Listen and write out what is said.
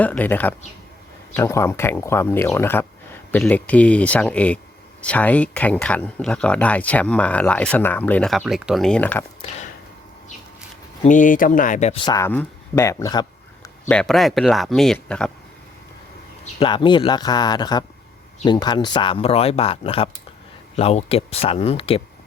อะเลยนะครับ ทั้งความแข็งความเหนียวนะครับ เป็นเหล็กที่ช่างเอกใช้แข่งขันแล้วก็ได้แชมป์มาหลายสนามเลยนะครับ เหล็กตัวนี้นะครับ มีจำหน่ายแบบ 3 แบบนะครับ แบบแรกเป็นหลาบมีดนะครับ หลาบมีดราคานะครับ 1,300 บาทนะครับ เราเก็บสันเก็บ